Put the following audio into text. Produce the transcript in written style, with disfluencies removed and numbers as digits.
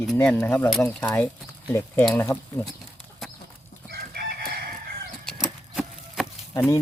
ดินแน่นนะครับ เราต้องใช้เหล็กแทงนะครับ อันนี้